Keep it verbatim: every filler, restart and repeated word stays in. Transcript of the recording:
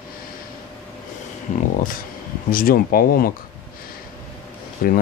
Вот. Ждем поломок.